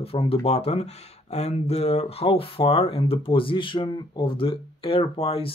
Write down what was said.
from the button, and how far and the position of the AirPi